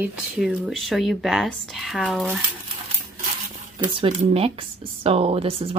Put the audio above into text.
To show you best how this would mix, so this is